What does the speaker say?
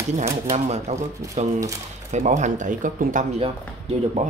Chính hãng một năm mà đâu có cần phải bảo hành tại các trung tâm gì đâu, vô được bảo.